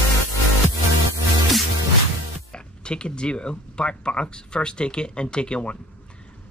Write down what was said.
Ticket 0, BarkBox, first ticket, and ticket 1.